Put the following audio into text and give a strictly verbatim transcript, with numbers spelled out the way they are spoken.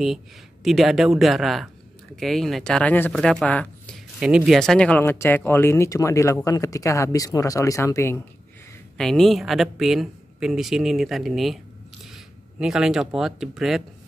Tidak ada udara. Oke, nah caranya seperti apa? Nah, ini biasanya kalau ngecek oli ini cuma dilakukan ketika habis nguras oli samping. Nah, ini ada pin, pin di sini nih tadi nih. Ini kalian copot, jebret.